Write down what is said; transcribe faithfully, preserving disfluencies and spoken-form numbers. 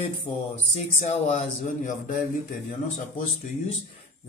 For six hours when you have diluted, you're not supposed to use.